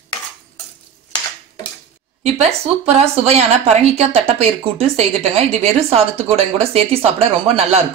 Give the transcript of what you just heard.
இப்ப சூப்பரா சுவையான பரங்கிக்காய் தட்டைப்பயிர் கூட்டு செய்துட்டேங்க. இது வெறும் சாதத்துக்கூட கூட சேர்த்து சாப்பிட ரொம்ப நல்லா இருக்கும்.